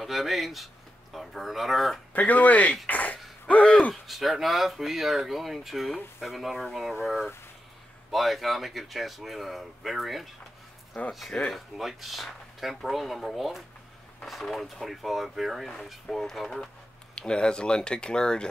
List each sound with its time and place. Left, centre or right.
0.0 s speech: centre
2.1 s speech: left
2.9 s a sound: left
3.9 s speech: centre
10.9 s speech: centre
11.5 s speech: centre
17.1 s speech: centre